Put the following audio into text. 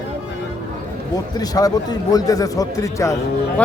32 32.5 বলতেছে, 36 চার্জ।